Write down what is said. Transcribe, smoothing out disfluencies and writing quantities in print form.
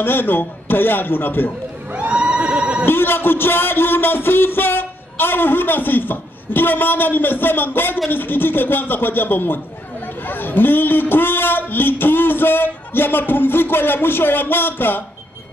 Maneno tayari unapewa bila kujali una sifa au huna sifa. Ndiyo maana nimesema ngoja nisikitike kwanza kwa jambo moja. Nilikuwa likizo ya mapumziko ya mwisho wa mwaka.